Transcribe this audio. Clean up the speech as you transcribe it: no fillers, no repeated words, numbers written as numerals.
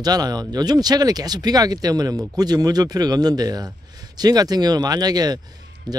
잖아요. 요즘 최근에 계속 비가 왔기 때문에 뭐 굳이 물 줄 필요가 없는데, 지금 같은 경우는 만약에 이제